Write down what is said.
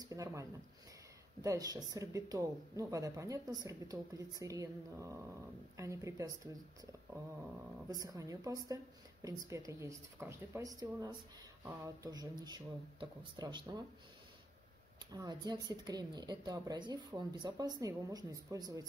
Нормально. Дальше сорбитол, ну, вода понятно, сорбитол, глицерин, они препятствуют высыханию пасты. В принципе, это есть в каждой пасте у нас, тоже ничего такого страшного. Диоксид кремния – это абразив, он безопасный, его можно использовать.